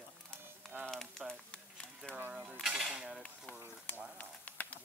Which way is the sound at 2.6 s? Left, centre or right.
Centre.